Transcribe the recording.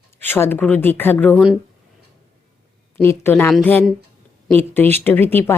সদ্গুরু দীক্ষা গ্রহণ, নিত্য নাম ধ্যান, নিত্য ইষ্টভীতি।